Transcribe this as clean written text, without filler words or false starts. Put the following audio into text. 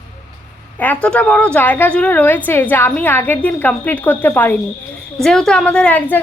এতটা বড় জায়গা জুড়ে রয়েছে যে আমি আগের দিন কমপ্লিট করতে পারিনি, যেহেতু আমাদের এক জায়গায়।